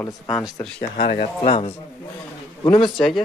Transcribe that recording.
Xohlasa tanishtirishga harakat qilamiz. Bunimizchi aka?